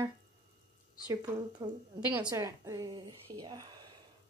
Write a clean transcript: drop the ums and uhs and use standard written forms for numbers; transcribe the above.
Super, I think it's a, yeah.